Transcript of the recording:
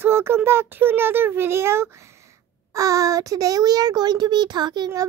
Welcome back to another video. Today we are going to be talking